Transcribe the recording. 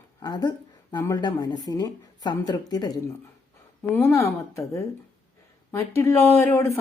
അത് നമ്മളുടെ മനസ്സിന് സംതൃപ്തി തരുന്നു. മൂന്നാമത്തത്, മറ്റുള്ളവരോട്.